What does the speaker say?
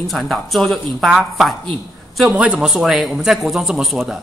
传导，最后就引发反应。所以我们会怎么说嘞？我们在国中这么说的。